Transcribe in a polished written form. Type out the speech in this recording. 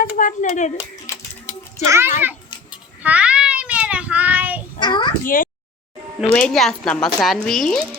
మాట్లాడాడు. హాయ్ మేరా హాయ్. నువ్వేం చేస్తున్నామ్మా శాన్వి?